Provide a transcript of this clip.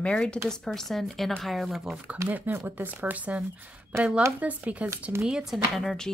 Married to this person, in a higher level of commitment with this person. But I love this because to me it's an energy.